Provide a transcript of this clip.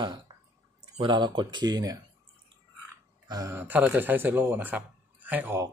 เวลาเรากดคีย์เนี่ย ถ้าเราจะใช้เซโร่นะครับ ให้ออก